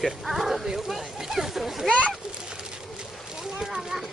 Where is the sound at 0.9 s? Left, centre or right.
Centre.